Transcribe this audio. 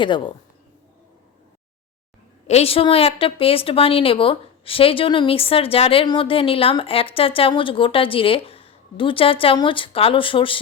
দেবো। এই সময় একটা পেস্ট বানিয়ে নেব। সেই জন্য মিক্সার জারের মধ্যে নিলাম 1 চা চামচ গোটা জিরে, 2 চা চামচ কালো সর্ষে।